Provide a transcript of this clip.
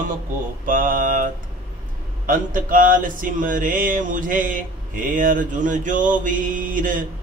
को पात। अंतकाल सिमरे मुझे हे अर्जुन जो वीर।